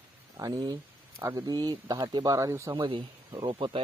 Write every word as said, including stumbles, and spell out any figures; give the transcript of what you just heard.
आणि अगदी दहा ते बारा दिवसामध्ये रोपं तयार.